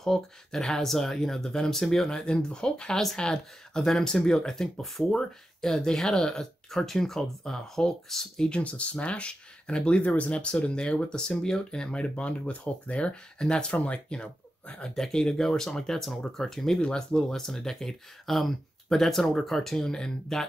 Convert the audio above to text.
Hulk that has, you know, the Venom symbiote. And Hulk has had a Venom symbiote, I think, before. They had a cartoon called Hulk's Agents of Smash, and I believe there was an episode in there with the symbiote, and it might have bonded with Hulk there. And that's from, like, you know, a decade ago or something like that. It's an older cartoon, maybe less, a little less than a decade. But that's an older cartoon, and that